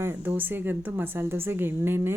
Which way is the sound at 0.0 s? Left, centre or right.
Centre.